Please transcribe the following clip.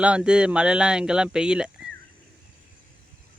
வந்து மழைலாம் இங்கெல்லாம் பெய்யல.